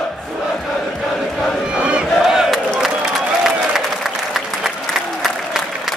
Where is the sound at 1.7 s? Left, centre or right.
Centre.